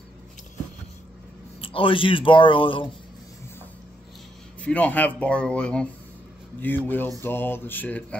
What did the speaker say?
Always use bar oil. If you don't have bar oil, you will dull the shit